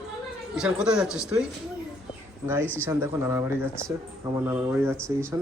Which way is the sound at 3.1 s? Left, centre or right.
Centre.